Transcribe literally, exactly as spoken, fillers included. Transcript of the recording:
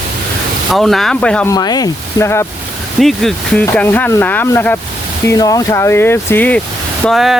เอาน้ำไปทำไหมนะครับ นี่คือคือกังหันน้ำนะครับ พี่น้องชาว เอ เอฟ ซี แต่